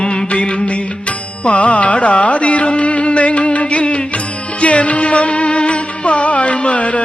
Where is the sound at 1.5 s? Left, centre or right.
Left.